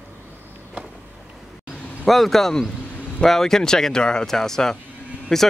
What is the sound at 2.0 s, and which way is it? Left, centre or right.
Speech, centre.